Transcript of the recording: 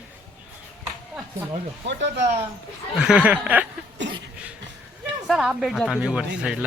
Sir, आप बैठ. आता आम्ही वरच्या साईडला.